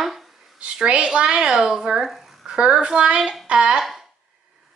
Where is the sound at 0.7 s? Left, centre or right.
Right.